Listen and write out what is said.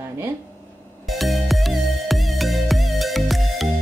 ഞാൻ.